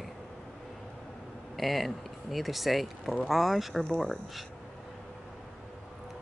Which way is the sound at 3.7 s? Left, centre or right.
Centre.